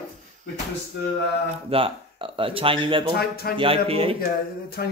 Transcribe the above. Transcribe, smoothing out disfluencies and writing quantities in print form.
Which was the Tiny Rebel, Tiny the IPA. Rebel, yeah, Tiny.